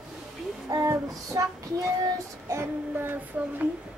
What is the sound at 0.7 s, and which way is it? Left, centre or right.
Child singing, right.